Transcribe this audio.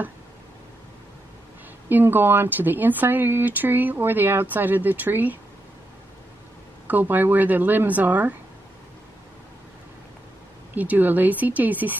You can go on to the inside of your tree or the outside of the tree. Go by where the limbs are. You do a lazy daisy.